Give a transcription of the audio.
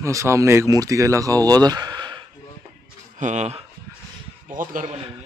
सामने एक मूर्ति का इलाका होगा उधर। हाँ बहुत घर बने हुए हैं।